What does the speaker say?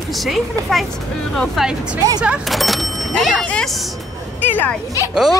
€57,25. En dat is Eli. Oh.